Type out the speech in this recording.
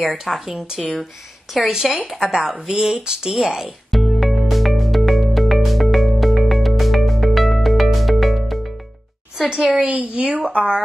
We are talking to Terry Shank about VHDA. So Terry, you are